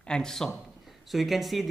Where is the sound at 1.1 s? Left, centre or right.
Centre.